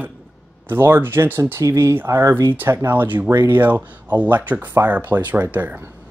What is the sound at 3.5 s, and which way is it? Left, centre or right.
Speech, right.